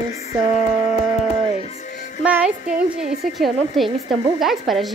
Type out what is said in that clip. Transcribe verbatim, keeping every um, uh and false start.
Mas quem disse que eu não tenho Stumble Guys para.